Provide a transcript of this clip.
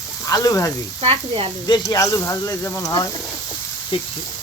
আলু ভাজি, চাকরি আলু, দেশি আলু ভাজলে যেমন হয় ঠিক।